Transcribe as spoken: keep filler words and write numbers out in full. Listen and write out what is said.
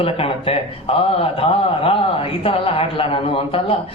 ಕಾಣುತ್ತೆ, ಆ ಧಾ ರಾ ಈ ಥರ ಎಲ್ಲ ಹಾಡ್ಲಾ ನಾನು ಅಂತೆಲ್ಲ.